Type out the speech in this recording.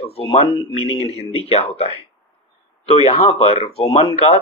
Woman meaning in Hindi क्या होता है। तो यहाँ पर वुमन का